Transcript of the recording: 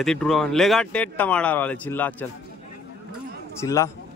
एती टूरा मन लेगा टेट टमाटर वाले, चिल्ला चल चिल्ला।